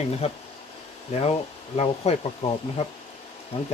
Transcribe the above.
นะครับ แล้วเราค่อยประกอบนะครับ หลังจาก